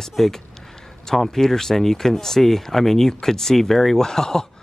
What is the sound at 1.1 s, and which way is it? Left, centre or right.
Speech, centre.